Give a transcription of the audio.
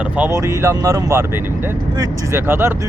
Favori ilanlarım var benim de. 300'e kadar.